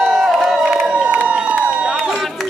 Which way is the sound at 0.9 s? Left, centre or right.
Centre.